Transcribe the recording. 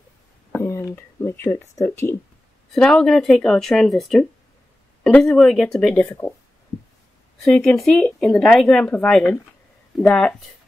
And make sure it's 13. So now we're going to take our transistor, and this is where it gets a bit difficult. So you can see in the diagram provided that